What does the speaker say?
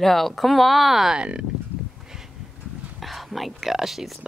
Out. Come on. Oh my gosh, these.